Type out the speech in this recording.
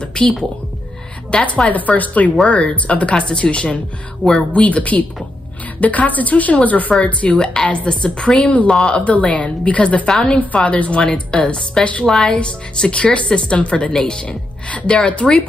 The people. That's why the first three words of the Constitution were "We the people." The Constitution was referred to as the supreme law of the land because the founding fathers wanted a specialized, secure system for the nation. There are three